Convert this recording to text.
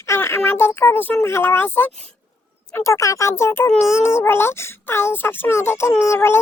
আর আমাদেরকেও ভীষণ ভালোবাসে। তো কাকার যেহেতু মেয়ে নেই বলে তাই সবসময় এদেরকে মেয়ে বলেই।